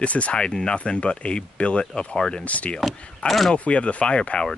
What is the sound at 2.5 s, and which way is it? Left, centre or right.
Speech, left.